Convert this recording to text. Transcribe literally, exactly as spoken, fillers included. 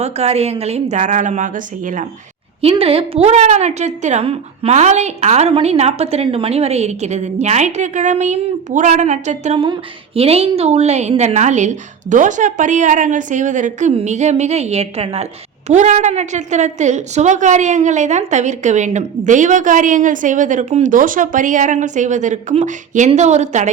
காரியங்களையும் தாராளமாக செய்யலாம். இன்று பூராட நட்சத்திரம் மாலை ஆறு மணி நாற்பத்தி ரெண்டு மணி வரை இருக்கிறது. ஞாயிற்றுக்கிழமையும் பூராட நட்சத்திரமும் இணைந்து உள்ள இந்த நாளில் தோஷ பரிகாரங்கள் செய்வதற்கு மிக மிக ஏற்ற நாள். பூராட நட்சத்திரத்தில் சுபகாரியங்களை தான் தவிர்க்க வேண்டும். தெய்வ காரியங்கள் செய்வதற்கும் தோஷ பரிகாரங்கள் செய்வதற்கும் எந்த ஒரு தடை.